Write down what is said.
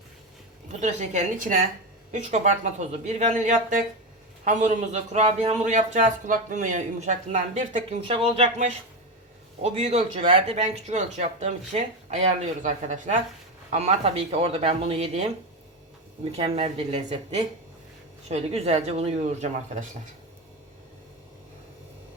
Pudra şekerinin içine 3 kabartma tozu, 1 vanilya attık. Hamurumuzu kurabiye hamuru yapacağız. Kulak memi yumuşaklığından bir tık yumuşak olacakmış. O büyük ölçü verdi. Ben küçük ölçü yaptığım için ayarlıyoruz arkadaşlar. Ama tabii ki orada ben bunu yedim. Mükemmel bir lezzetti. Şöyle güzelce bunu yoğuracağım arkadaşlar.